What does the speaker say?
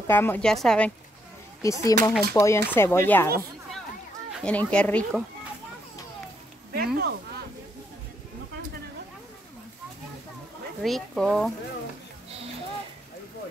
Ya saben que hicimos un pollo encebollado. Miren qué rico. Rico.